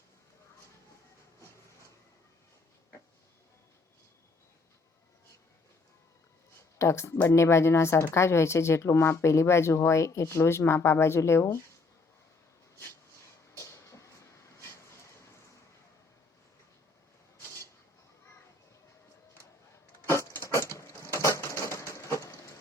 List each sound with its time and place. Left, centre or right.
6.7 s speech: left
13.6 s vehicle: left
20.0 s vehicle: left
20.3 s mechanisms: left